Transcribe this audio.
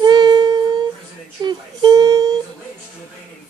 Presidential race. He's alleged to have been in.